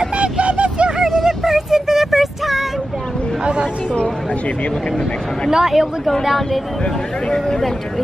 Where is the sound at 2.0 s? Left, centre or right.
Centre.